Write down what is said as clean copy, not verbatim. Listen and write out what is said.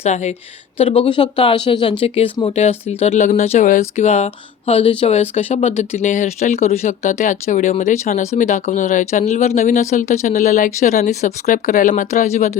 आहे. तर बघू शकता, असे ज्यांचे केस मोठे असतील तर लग्नाच्या वेळेस किंवा हळदीच्या वेळेस कशा पद्धतीने हेअरस्टाईल करू शकता ते आजच्या व्हिडिओमध्ये छान असं मी दाखवणार आहे. चॅनलवर नवीन असेल तर चॅनलला लाईक, शेअर आणि सबस्क्राईब करायला मात्र अजिबात.